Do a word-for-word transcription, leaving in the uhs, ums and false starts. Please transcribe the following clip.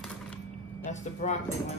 That's the broccoli one.